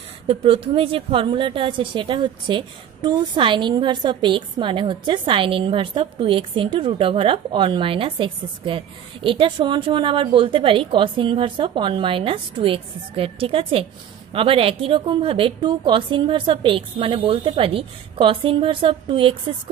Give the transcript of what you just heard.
তো প্রথমে যে ফর্মুলাটা আছে সেটা হচ্ছে two sine inverse of x মানে হচ্ছে sine inverse of two x into root over of one minus x square। এটা সমান সমান আবার বলতে পারি cos inverse of one minus two x square, ঠিক আছে? আবার একই রকমভাবে two cos inverse of x মানে বলতে পারি cos inverse of two x।